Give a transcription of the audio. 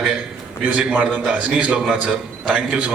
ಹಾಗೆ music ಮಾಡಿದಂಥ Ajaneesh Lokanath sir, thank you so.